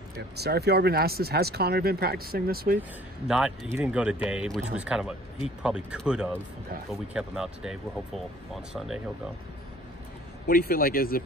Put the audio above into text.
Yeah. Sorry if you already been asked this. Has Connor been practicing this week? Not, he didn't go today, which was kind of a, he probably could have, but we kept him out today. We're hopeful on Sunday he'll go. What do you feel like is the